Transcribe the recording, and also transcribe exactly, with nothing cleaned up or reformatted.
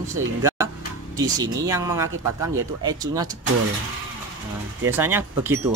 sehingga di sini yang mengakibatkan yaitu E C U-nya jebol. Nah, biasanya begitu.